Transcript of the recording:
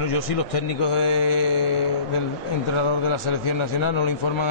Yo sí, los técnicos del entrenador de la selección nacional no lo informan.